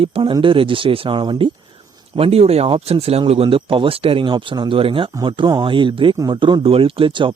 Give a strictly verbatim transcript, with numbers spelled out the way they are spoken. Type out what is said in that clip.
பன்னெண்டு ரெஜிஸ்ட்ரேஷன் ஆன வண்டி. வண்டியுடைய ஆப்ஷன்ஸில் உங்களுக்கு வந்து power steering option வந்து வருங்க மற்றும் ஆயில் பிரேக் மற்றும் டுவல் கிளச்.